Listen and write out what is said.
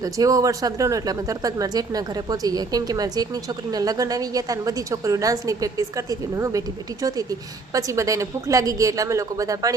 તો જેવો વરસાદ રહ્યો એટલે અમે તરત જ મારા જેઠના ઘરે પહોંચી ગયા, કેમ કે મારા જેઠની છોકરીના લગ્ન આવી ગયા હતા અને બધી છોકરીઓ ડાન્સની પ્રેક્ટિસ કરતી હતી અને હું બેઠી બેઠી જોતી હતી. પછી બધાને ભૂખ લાગી ગઈ એટલે અમે લોકો બધા પાણી.